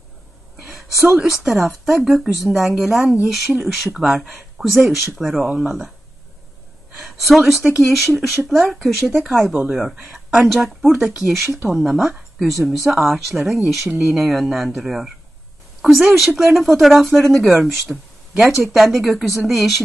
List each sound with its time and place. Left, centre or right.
0.6 s a sound: centre
1.2 s speech: centre
7.0 s speech: centre
9.5 s speech: centre
10.0 s speech: centre
11.0 s speech: centre
11.2 s speech: centre